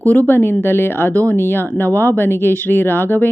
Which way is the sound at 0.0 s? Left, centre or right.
Left.